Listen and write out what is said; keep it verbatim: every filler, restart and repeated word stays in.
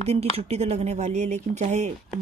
दिन की छुट्टी तो लगने वाली है, लेकिन चाहे।